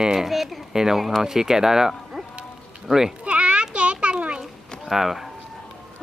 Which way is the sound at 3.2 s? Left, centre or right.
Right.